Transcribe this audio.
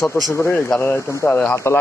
1700 করে এই গাড়ার আইটেমটা। আর হাতা।